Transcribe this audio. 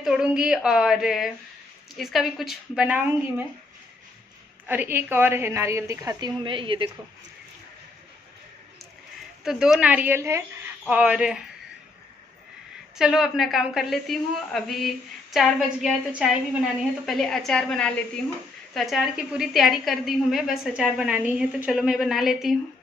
तोड़ूंगी और इसका भी कुछ बनाऊंगी मैं। और एक और है नारियल, दिखाती हूँ मैं, ये देखो, तो 2 नारियल है। और चलो अपना काम कर लेती हूँ। अभी 4 बज गया है तो चाय भी बनानी है, तो पहले अचार बना लेती हूँ। तो अचार की पूरी तैयारी कर दी हूँ मैं, बस अचार बनानी है, तो चलो मैं बना लेती हूँ।